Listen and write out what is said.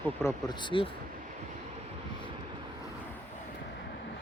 По прапорців.